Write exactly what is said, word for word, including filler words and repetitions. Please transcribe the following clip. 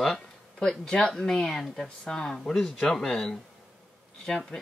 What? Put Jumpman, the song. What is Jumpman? Jump.